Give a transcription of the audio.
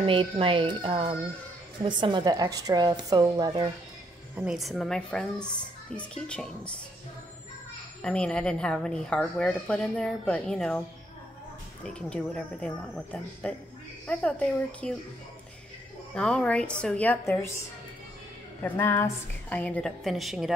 Made my, with some of the extra faux leather, I made some of my friends these keychains. I mean, I didn't have any hardware to put in there, but you know, they can do whatever they want with them. But I thought they were cute. All right, so yep, there's their mask. I ended up finishing it up.